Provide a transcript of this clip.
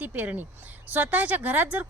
ती पेरणी. स्वतःच्या घरात जर.